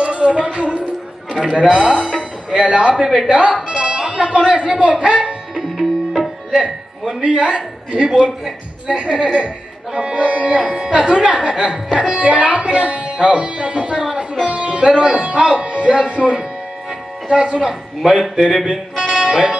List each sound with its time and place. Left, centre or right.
0.0 s speech: right
1.4 s speech: centre
1.7 s a man's voice: right
3.6 s music: right
4.2 s speech: right
5.5 s music: centre
7.2 s speech: right
17.6 s a man's voice: centre
18.7 s music: right